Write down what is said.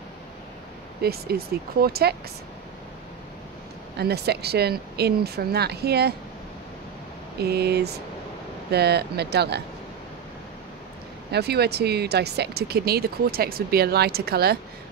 This is the cortex, and the section in from that here is the medulla. Now, if you were to dissect a kidney, the cortex would be a lighter colour.